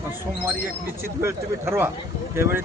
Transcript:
सोमवारी एक निश्चित वेळ तुम्ही ठरवा, त्यावेळी.